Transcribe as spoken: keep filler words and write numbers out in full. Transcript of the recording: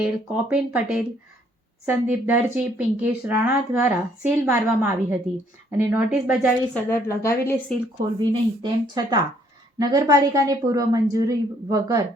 Coping Patel, Sandeep દરજી, પિંકેશ રાણા દ્વારા seal મારવામાં આવી હતી અને નોટિસ બજાવી સદર લગાવેલી સીલ ખોલવી નહીં, તેમ છતાં નગરપાલિકાની પૂર્વ મંજૂરી વગર.